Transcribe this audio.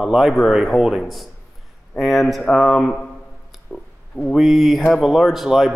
Library holdings. And we have a large library.